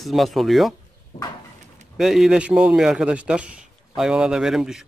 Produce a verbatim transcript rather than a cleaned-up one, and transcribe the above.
Sızması oluyor. Ve iyileşme olmuyor arkadaşlar. Hayvanlarda verim düşük.